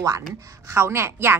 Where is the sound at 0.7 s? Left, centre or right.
Right.